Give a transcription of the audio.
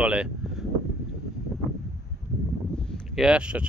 Jeszcze.